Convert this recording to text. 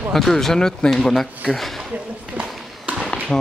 No kyllä se nyt niinku näkyy.